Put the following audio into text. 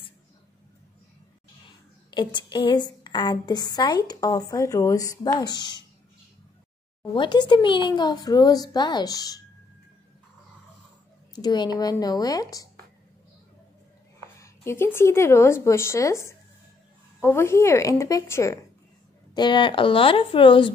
It is at the site of a rose bush. What is the meaning of rose bush? Do anyone know it? You can see the rose bushes over here in the picture. There are a lot of rose